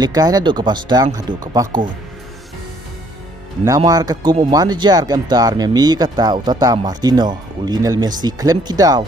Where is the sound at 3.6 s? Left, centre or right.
Centre.